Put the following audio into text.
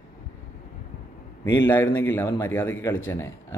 നീ ഇല്ലായിരുന്നെങ്കിൽ അവൻ മര്യാദയ്ക്ക് കളിച്ചേനെ.